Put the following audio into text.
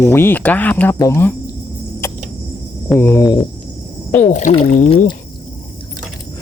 กล้ามนะครับผม โอ้โห โอ้โห